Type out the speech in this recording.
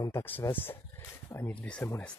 Tak svez a nic by se mu nestalo.